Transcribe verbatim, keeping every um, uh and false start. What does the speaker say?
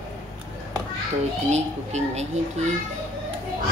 तो इतनी कुकिंग नहीं की।